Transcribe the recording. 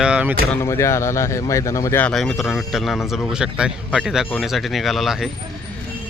मित्रांनो, मध्ये आलेला आहे, मैदानामध्ये आला आहे मित्रांनो. विठ्ठल नानांचं बघू शकताय, फाटी दाखवण्यासाठी निघालेला आहे.